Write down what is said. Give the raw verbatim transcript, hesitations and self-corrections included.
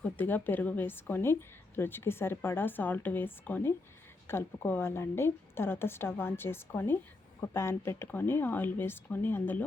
కొద్దిగా పెరుగు వేసుకొని రుచికి సరిపడా సాల్ట్ వేసుకొని కలుపుకోవాలండి. తర్వాత స్టవ్ ఆన్ చేసుకొని ఒక ప్యాన్ పెట్టుకొని ఆయిల్ వేసుకొని అందులో.